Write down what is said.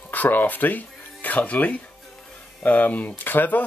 Crafty, cuddly, clever.